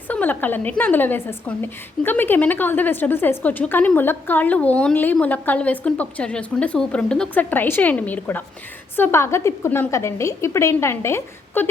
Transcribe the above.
So ములక్కాళ్ళన్నింటిని అందులో వేసేసుకోండి. ఇంకా మీకు ఏమైనా కావాలంటే వెజిటబుల్స్ వేసుకోవచ్చు, కానీ ములక్కాళ్ళు ఓన్లీ ములక్కాళ్ళు వేసుకుని పప్పుచారు చేసుకుంటే సూపర్ ఉంటుంది. ఒకసారి ట్రై చేయండి మీరు కూడా. సో బాగా తిప్పుకున్నాం కదండి. ఇప్పుడు ఏంటంటే కొద్దిగా